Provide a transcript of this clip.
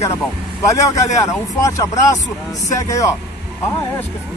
Era bom. Valeu, galera. Um forte abraço. Segue aí, ó. Ah, é, esqueci.